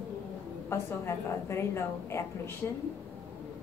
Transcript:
Also have a very low air pollution.